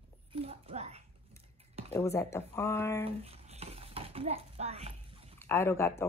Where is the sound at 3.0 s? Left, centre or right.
Centre.